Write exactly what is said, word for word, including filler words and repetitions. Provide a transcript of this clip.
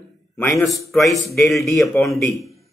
minus twice del D upon D.